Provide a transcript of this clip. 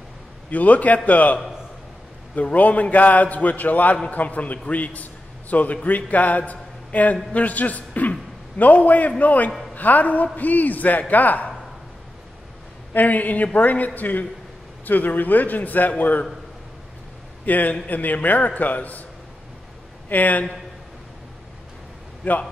You look at the Roman gods, which a lot of them come from the Greeks, so the Greek gods, and there's just no way of knowing how to appease that god. And you bring it to the religions that were in the Americas, and you know,